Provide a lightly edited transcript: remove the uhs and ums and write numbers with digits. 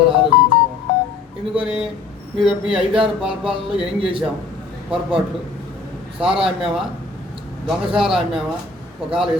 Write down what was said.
ఆలోచించుకోవాలి. ఎందుకని మీరు మీ 5-6 పరిపాలనలో ఏం చేశాం? పొరపాట్లు. సారా అమ్మామా? దొంగ సారా అమ్మామా? ఒకవేళ.